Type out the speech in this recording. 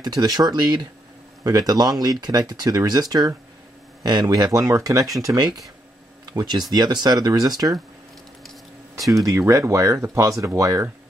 To the short lead, we got the long lead connected to the resistor, and we have one more connection to make, which is the other side of the resistor to the red wire, the positive wire.